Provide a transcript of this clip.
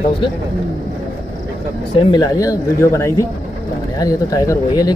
था उसके सेम मिला लिया, वीडियो बनाई थी। तो मैंने यार ये तो टाइगर वही है।